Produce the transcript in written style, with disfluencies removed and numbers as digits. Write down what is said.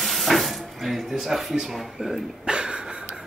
Nee, dit is echt vies, man.